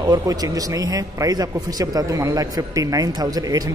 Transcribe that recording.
और कोई चेंजेस नहीं है। प्राइस आपको फिर से बता दूं 1,59,800।